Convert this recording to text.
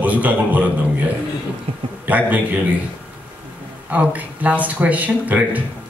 ಬದುಕಾಕೊಂಡು ಬರೋದು ನಮಗೆ ಯಾಕೆ ಬೇಕು ಹೇಳಿ? Okay, last question. Correct.